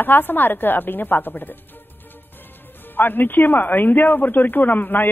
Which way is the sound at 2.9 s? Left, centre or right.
Left.